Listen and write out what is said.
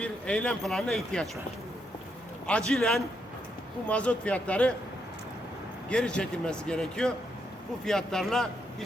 Bir eylem planına ihtiyaç var. Acilen bu mazot fiyatları geri çekilmesi gerekiyor. Bu fiyatlarla.